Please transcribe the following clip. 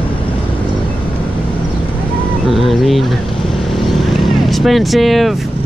I mean, expensive.